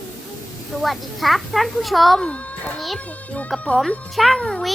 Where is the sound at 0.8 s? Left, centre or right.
Centre.